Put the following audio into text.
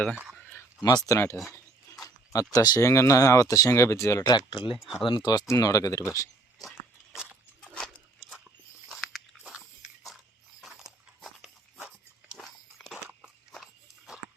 ಮಸ್ತ್ ನಾಟ್ಯದ. ಮತ್ತು ಶೇಂಗನ ಅವತ್ತು ಶೇಂಗಾ ಬಿತ್ತಿದ್ವಲ್ಲ ಟ್ರ್ಯಾಕ್ಟ್ರಲ್ಲಿ, ಅದನ್ನು ತೋರಿಸ್ತೀನಿ, ನೋಡಕತ್ತೀರಿ ಬರ್ರಿ.